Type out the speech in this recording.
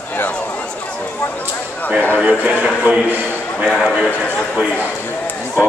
Yeah. May I have your attention, please? May I have your attention, please?